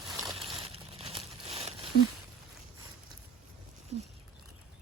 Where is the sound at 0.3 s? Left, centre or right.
Centre.